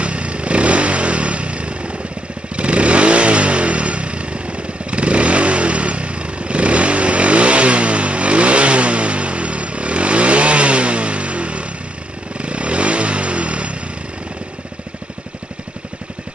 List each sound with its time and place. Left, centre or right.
0.0 s motorcycle: right
2.5 s vehicle: right
12.4 s motorcycle: right